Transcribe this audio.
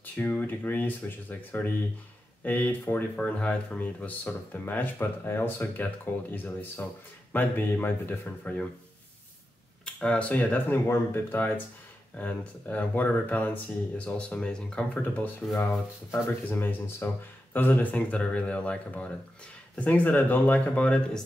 2 degrees, which is like 38, 40 Fahrenheit. For me, it was sort of the match, but I also get cold easily, so might be different for you. So yeah, definitely warm bib tights, and water repellency is also amazing, comfortable throughout, the fabric is amazing. So those are the things that I really like about it. The things that I don't like about it is